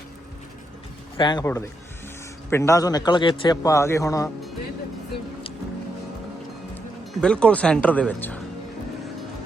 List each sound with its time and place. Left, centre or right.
1.1 s speech: centre
7.1 s speech: centre